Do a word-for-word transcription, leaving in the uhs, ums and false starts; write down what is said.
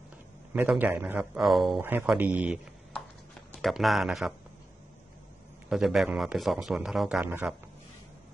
ไม่ต้องใหญ่นะครับ เอาให้พอดี กับหน้านะครับ เราจะแบ่งออกมาเป็นสองส่วนเท่าๆกันนะครับ